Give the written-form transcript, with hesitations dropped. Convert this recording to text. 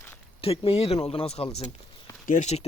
Tekme yedin oldun, az kaldı sen. Gerçekten.